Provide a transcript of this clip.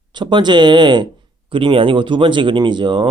첫 번째 그림이 아니고 두 번째 그림이죠.